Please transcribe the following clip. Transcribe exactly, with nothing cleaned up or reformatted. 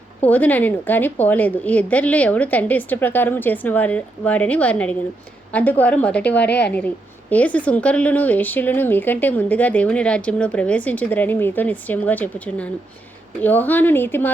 పోదుననెను, కానీ పోలేదు. ఈ ఇద్దరిలో ఎవడు తండ్రి ఇష్టప్రకారము చేసిన వారి వాడని వారిని అడిగెను. అందుకు వారు మొదటివాడే అనిరి. యేసు సుంకరులను వేశ్యలను మీకంటే ముందుగా దేవుని రాజ్యంలో ప్రవేశించుదురని మీతో నిశ్చయముగా చెప్పుచున్నాను. యోహాను నీతి.